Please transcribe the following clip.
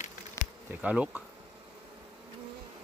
Take a look.